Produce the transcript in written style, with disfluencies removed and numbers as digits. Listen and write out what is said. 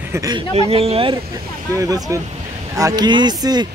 En el mar. Aquí sí.